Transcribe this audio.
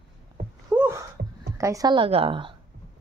Kaisa laga?